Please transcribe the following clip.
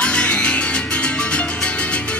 (no speech)